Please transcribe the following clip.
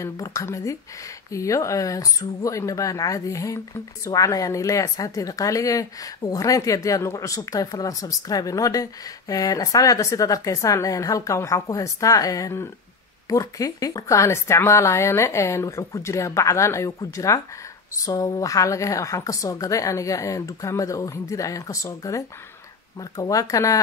Bur qamadi iyo suugo inaba aan caadi ahayn. Si wacan ayaan leeyahay asxaabteyda qaaliga eh. Ugu horreyntii, haddii aad nagu cusub tahay, fadlan subscribe inoo dheh. Asxaabi, hadda sidaad arkaysaan, halkan waxaan ku haystaa burki. Burka aan isticmaalayana wuxuu ku jiraa bacdan ayuu ku jiraa. So waxaan kasoo gaday aniga dukaamada oo Hindida ayaan kasoo gaday. Marka waa kana.